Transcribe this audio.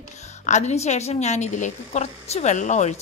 അതിനുശേഷം ഞാൻ ഇതിലേക്ക് കുറച്ച് വെള്ളം ഒഴിച്ച്.